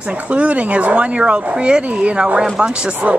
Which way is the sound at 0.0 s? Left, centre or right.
Right.